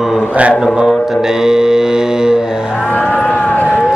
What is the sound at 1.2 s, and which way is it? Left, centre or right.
Mantra, centre.